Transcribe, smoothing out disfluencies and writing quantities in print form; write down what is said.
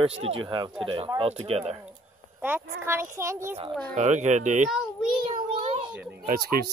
Did you have today altogether? That's cotton candy's one. Cotton candy. Ice cream.